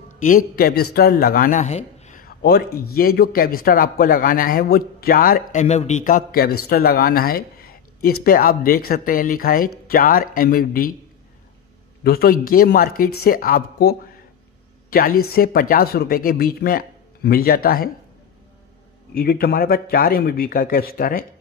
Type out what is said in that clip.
एक कैपेसिटर लगाना है और ये जो कैपेसिटर आपको लगाना है वो 4 MFD का कैपेसिटर लगाना है। इस पे आप देख सकते हैं लिखा है 4 MFD। दोस्तों ये मार्केट से आपको 40 से 50 रुपए के बीच में मिल जाता है। ये जो हमारे पास 4 MFD का कैपेसिटर है।